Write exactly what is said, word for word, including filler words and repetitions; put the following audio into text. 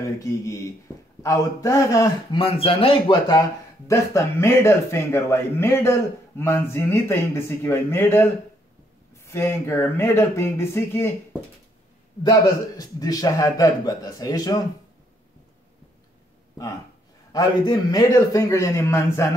ویل کیږي. او دغه منځنۍ ګوته دغه middle finger وایي. Middle منځني ته انګلیسي کې وایي middle finger. Middle په انګلیسي کې دا به د شهادت ګوته، صحیح شو؟ او دې middle finger یعنی منځنۍ.